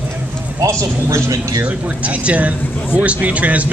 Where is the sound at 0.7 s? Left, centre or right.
Right.